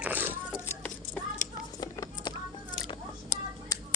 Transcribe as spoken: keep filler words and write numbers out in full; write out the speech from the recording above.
Ağırladım. Ben çok sevindim. Handan Hanım hoş geldiniz.